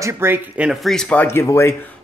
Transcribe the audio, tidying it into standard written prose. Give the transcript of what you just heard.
Budget break and a free spot giveaway.